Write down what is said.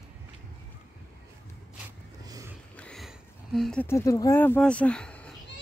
Вот это другая база.